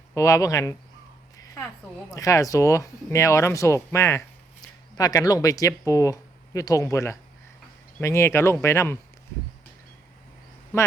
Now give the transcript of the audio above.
เพราะว่าบ่หัน ค่าสูบ่ ข้าโสแม่ออน้ำโศกมา พากันลงไปเก็บปูอยู่ทงพุ่นล่ะ แม่เงก็ลงไปนำ มา